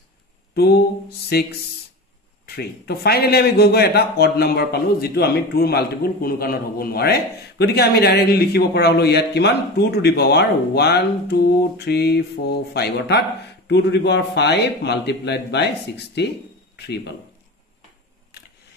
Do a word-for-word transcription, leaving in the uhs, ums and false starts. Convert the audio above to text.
two six three তো finally আমি গৈ গৈ এটা অড নাম্বাৰ পালোঁ যিটো আমি টুৰ মাল্টিপুল কোনো কাৰণত হ'ব নোৱাৰে গতিকে আমি ডাইৰেক্টলি লিখিব পৰা হ'লো ইয়াত কিমান two to the power one two three four five অৰ্থাৎ two to the power five multiplied by sixty three পালোঁ।